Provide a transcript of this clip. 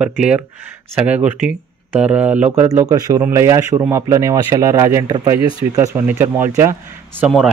Clear सगळ्या गोष्टी. तर लवकरात लवकर शोरूमला या. शोरूम आपलं नेवाशाला राज एंटरप्राइजेस, विकास फर्निचर मॉलच्या समोर आहे.